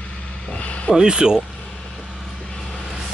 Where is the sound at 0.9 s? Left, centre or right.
Right.